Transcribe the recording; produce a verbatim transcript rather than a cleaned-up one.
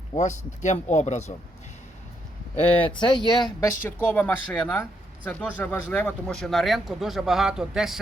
Ось таким образом. Е, Це є безщіткова машина. Це дуже важливо, тому що на ринку дуже багато дешевих.